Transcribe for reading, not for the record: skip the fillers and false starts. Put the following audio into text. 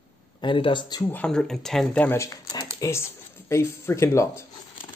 And it does 210 damage. That is a freaking lot.